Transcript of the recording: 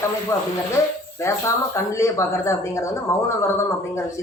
அமைப்பு அப்படிங்கிறது பேசாமல் கண்ணிலேயே பார்க்கறது அப்படிங்கிறது வந்து மௌன விரதம் அப்படிங்கிற விஷயம்.